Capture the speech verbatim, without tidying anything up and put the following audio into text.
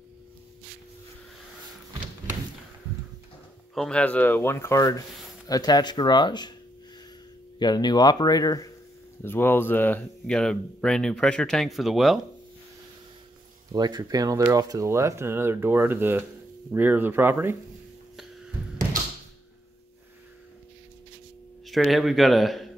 Home has a one-card attached garage. Got a new operator, as well as a, got a brand new pressure tank for the well. Electric panel there off to the left, and another door to the rear of the property. Straight ahead, we've got a